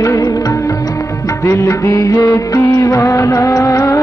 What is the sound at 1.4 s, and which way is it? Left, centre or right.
Music, left.